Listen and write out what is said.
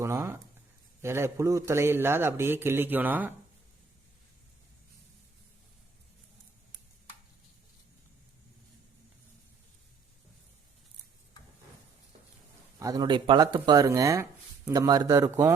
இலை புழு தலை இல்லாத அப்படியே கிள்ளிக்கணும். அதனுடைய பழத்தை பாருங்க, இந்த மாதிரி தான் இருக்கும்.